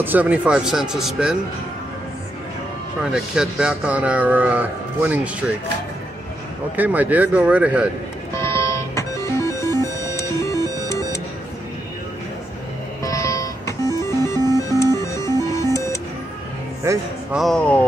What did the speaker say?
75 cents a spin. Trying to get back on our winning streak. Okay, my dear, go right ahead. Hey, oh.